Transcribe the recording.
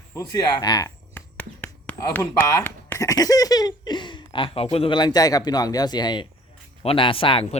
คุณเสี่ย คุณป๋า อ่ะ ขอบคุณทุกกำลังใจครับพี่น้อง เดี๋ยวสิให้หัวหน้าช่างเพิ่น